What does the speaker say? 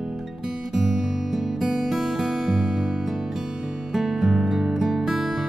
(no speech)